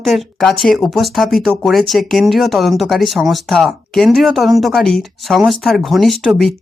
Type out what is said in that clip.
কাছে উপস্থাপিত করেছে কেন্দ্রীয় তদন্তকারী সংস্থা। কেন্দ্রীয় তদন্তকারী সংস্থার ঘনিষ্ঠ।